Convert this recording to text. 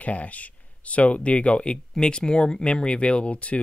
cache. So there you go. It makes more memory available to